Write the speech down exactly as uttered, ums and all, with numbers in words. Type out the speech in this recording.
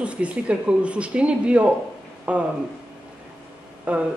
Francuski slikar koji je u suštini bio um,